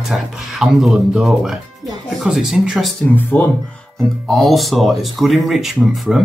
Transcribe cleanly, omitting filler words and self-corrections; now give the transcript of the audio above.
To handle them, don't we? Yes. Because it's interesting and fun, and also it's good enrichment for them.